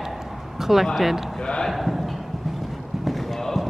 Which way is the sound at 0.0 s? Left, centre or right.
Centre.